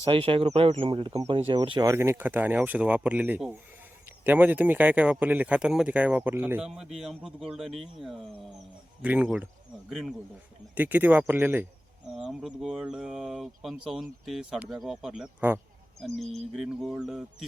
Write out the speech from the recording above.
Saish agro private limited कंपनीच्या वर्षी organic खतं आणि औषधं वापरलेले. हो. त्यामध्ये तुम्ही काय काय वापरलेले? खतांमध्ये काय वापरलेले? खतामध्ये अमृत गोल्ड आणि green gold. Green gold वापरलं. ते किती वापरलेले आहे? अमृत गोल्ड 55 ते 60 बॅग वापरल्यात. आणि ग्रीन गोल्ड 30.